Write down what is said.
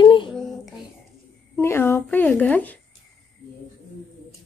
Ini apa ya guys?